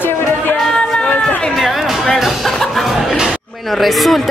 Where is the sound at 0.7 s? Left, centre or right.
Centre.